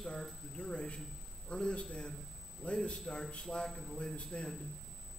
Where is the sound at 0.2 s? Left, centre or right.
Left.